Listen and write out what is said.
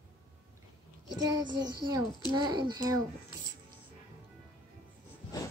It doesn't help. Nothing helps.